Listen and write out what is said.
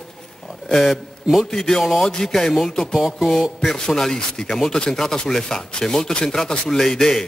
Molto ideologica e molto poco personalistica, molto centrata sulle facce, molto centrata sulle idee.